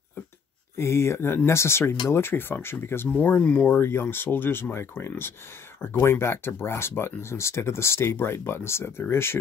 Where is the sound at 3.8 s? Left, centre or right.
Left.